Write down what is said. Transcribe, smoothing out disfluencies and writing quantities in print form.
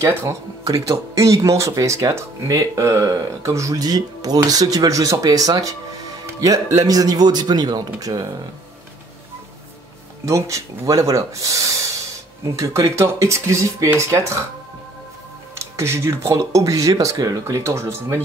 Hein, collector uniquement sur PS4, mais comme je vous le dis, pour ceux qui veulent jouer sur PS5, il y a la mise à niveau disponible, hein, donc voilà. Donc collector exclusif PS4, que j'ai dû le prendre obligé parce que le collector je le trouve magnifique.